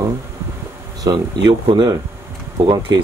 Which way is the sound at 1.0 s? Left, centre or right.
Right.